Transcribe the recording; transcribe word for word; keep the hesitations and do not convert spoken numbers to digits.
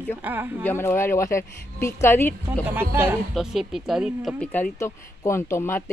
Yo, yo me lo voy a, lo voy a hacer picadito, picadito, sí, picadito, uh-huh. picadito con tomate.